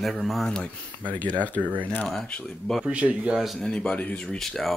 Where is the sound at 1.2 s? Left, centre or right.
Left.